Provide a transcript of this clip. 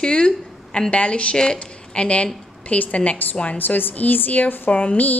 Embellish it, and then paste the next one. So it's easier for me.